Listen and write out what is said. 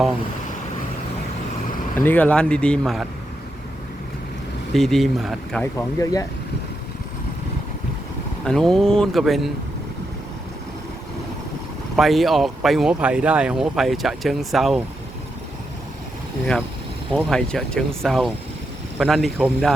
อง อันนี้ก็ร้านดีๆมาร์ท ดีๆมาร์ทขายของเยอะแยะ อันนู้นก็เป็น ไปออกไปหัวไผ่ได้ หัวไผ่ฉะเชิงเทรา นี่ครับ หัวไผ่ฉะเชิงเทรา พนัสนิคมได้